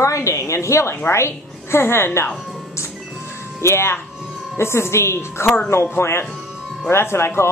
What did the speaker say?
Grinding and healing, right? No. Yeah, this is the cardinal plant. Or that's what I call.